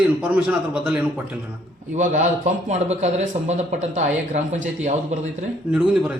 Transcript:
Information ಅದ್ರ ಬದಲು ಏನೂ ಕೊಟ್ಟಿಲ್ಲ ರೀ ನಂಗೆ. ಇವಾಗ ಅದು ಪಂಪ್ ಮಾಡಬೇಕಾದ್ರೆ ಸಂಬಂಧಪಟ್ಟಂತ ಆಯಾ ಗ್ರಾಮ ಪಂಚಾಯತಿ ಯಾವ್ದು ಬರ್ತೈತ್ರಿ? ನಿಡಗುಂದಿ ಬರೈತಿ.